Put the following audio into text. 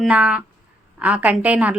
ఆ కంటైనర్.